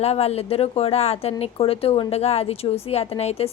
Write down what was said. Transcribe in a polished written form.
అలా వాళ్ళిద్దరూ కూడా అతన్ని కొడుతూ ఉండగా అది చూసి అతనైతే.